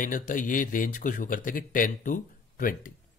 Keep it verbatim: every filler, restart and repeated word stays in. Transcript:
होता है, ये रेंज को शो करता है कि ten to twenty.